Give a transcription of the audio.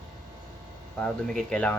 Para dumikit, kailangan.